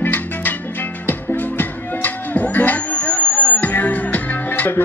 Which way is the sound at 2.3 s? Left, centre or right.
Left.